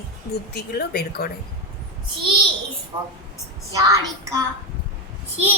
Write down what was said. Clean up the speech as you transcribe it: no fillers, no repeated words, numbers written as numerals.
বুদ্ধিগুলো বের করে। She is for Sarika. She.